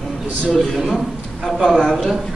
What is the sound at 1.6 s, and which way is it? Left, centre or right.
Speech, centre.